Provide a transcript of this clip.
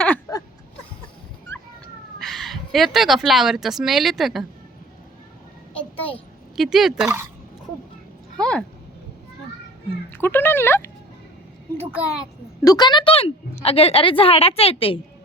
येतोय का फ्लावरचा स्मेल येतोय का? येतोय. किती येतोय? खूप. होय, कुठून आणलं? दुकानात. दुकानातून? अगं अरे, झाडाचं आहे ते.